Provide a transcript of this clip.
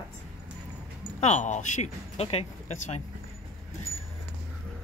Oh, shoot. Okay, that's fine.